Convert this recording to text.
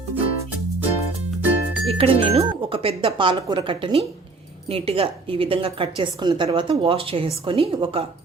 ఇక్కడ నేను ఒక పెద్ద పాలకూర కట్టని నీట్గా ఈ విధంగా కట్ చేసుకున్న తర్వాత వాష్ చేసుకొని ఒక